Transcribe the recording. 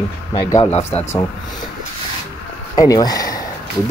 My girl loves that song. Anyway, we